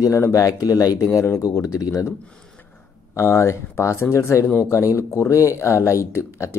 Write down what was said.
രീതിയിലാണ് ബാക്കിൽ ലൈറ്റും കാര്യങ്ങളൊക്കെ കൊടുത്തിരിക്കുന്നത്. അതെ, പാസഞ്ചർ സൈഡ് നോക്കുകയാണെങ്കിൽ കുറേ ലൈറ്റ്.